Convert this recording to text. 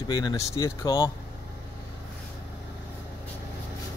Being an estate car.